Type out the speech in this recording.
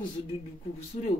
Kusure.